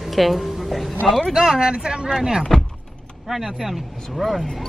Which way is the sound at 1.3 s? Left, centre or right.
Centre.